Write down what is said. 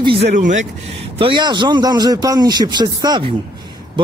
Wizerunek, to ja żądam, żeby pan mi się przedstawił. Bo